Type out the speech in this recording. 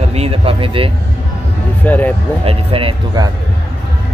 Linda para vender. Diferente, né? É diferente do gado.